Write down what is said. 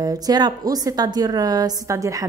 تيراب او c'est-à-dire.